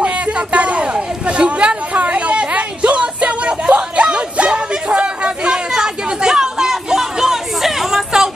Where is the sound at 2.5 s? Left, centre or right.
Right.